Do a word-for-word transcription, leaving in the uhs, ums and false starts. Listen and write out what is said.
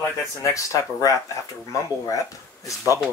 Like that's the next type of rap after mumble rap is bubble.